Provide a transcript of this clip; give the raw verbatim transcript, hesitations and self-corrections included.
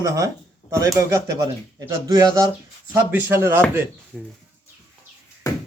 মনে হয় তারা এইভাবে গাঁথতে পারেন। এটা দুই হাজার ছাব্বিশ সালের আপডেট।